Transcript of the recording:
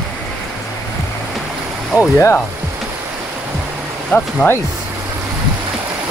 Oh yeah, that's nice.